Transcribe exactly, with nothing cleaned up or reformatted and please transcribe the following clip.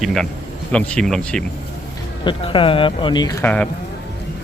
กินกัน ลองชิมลองชิม โทษครับ เอานี้ครับ